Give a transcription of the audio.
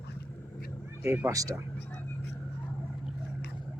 এই পাশটা।